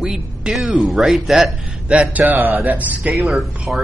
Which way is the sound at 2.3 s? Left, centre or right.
Right.